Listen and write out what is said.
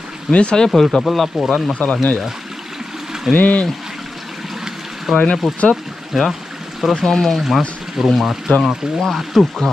Ini saya baru dapat laporan masalahnya ya. Ini raine pucet ya. Terus ngomong, "Mas, urung madang aku." Waduh,